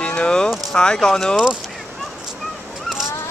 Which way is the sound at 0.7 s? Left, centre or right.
Centre.